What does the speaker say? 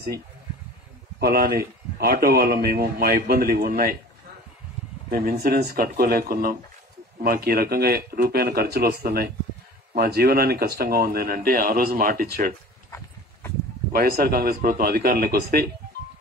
ఫలాని ఆటో వాళ్ళ మేము, మా ఇబ్బందులు ఇవి ఉన్నాయి, మేము ఇన్సూరెన్స్ కట్టుకోలేకున్నాం, మాకు ఈ రకంగా రూపాయన ఖర్చులు వస్తున్నాయి, మా జీవనానికి కష్టంగా ఉంది అని అంటే ఆ రోజు మాట ఇచ్చాడు. వైఎస్ఆర్ కాంగ్రెస్ ప్రభుత్వం అధికారంలోకి వస్తే.